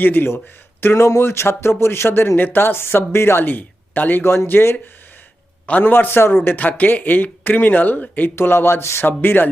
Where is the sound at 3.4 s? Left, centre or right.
Left.